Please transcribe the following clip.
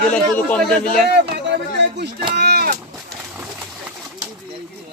গেলে শুধু কম দিয়ে মিলে।